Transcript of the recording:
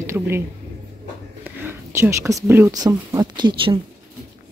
Рублей. Чашка с блюдцем от Kitchen.